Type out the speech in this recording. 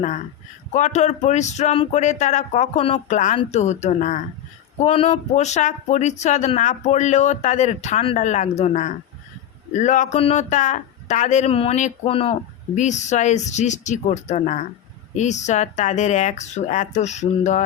না। কঠোর পরিশ্রম করে তারা কখনো ক্লান্ত হতো না। কোনো পোশাক পরিচ্ছদ না পরলেও তাদের ঠান্ডা লাগতো না। লগ্নতা তাদের মনে কোনো বিস্ময়ের সৃষ্টি করতো না। ঈশ্বর তাদের এত সুন্দর।